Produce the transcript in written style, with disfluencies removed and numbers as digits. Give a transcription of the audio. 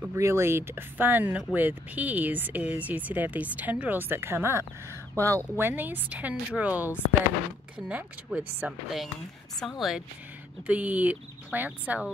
Really fun with peas is you see they have these tendrils that come up. Well, when these tendrils then connect with something solid, the plant cells